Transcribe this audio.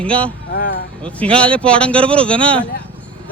सिंगा सिंगा आले पोटां गडबड होतं ना.